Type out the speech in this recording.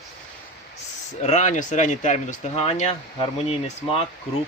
Ранньо-середній термін достигання, гармонійний смак, круг.